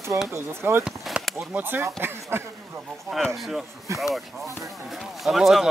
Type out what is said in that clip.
18 39 40. არა, всё, წავაქ. მადლობა.